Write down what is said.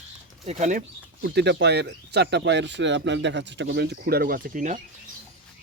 এখানে প্রতিটা পায়ের, চারটা পায়ের আপনারা দেখার চেষ্টা করবেন যে খুঁড়া রোগ আছে কিনা।